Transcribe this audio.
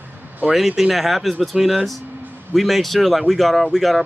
Or anything that happens between us, we make sure like we got our.